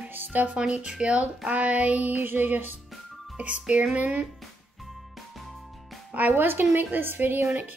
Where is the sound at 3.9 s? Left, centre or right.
Right.